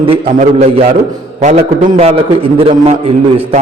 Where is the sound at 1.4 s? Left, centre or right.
Right.